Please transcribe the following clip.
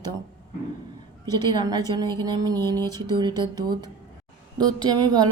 তো পিঠাটি রান্নার জন্য এখানে আমি নিয়ে নিয়েছি 2 লিটার দুধ। দুধটি আমি ভালো